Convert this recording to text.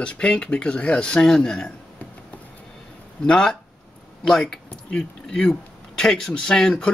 It's pink because it has sand in it. Not like you take some sand, put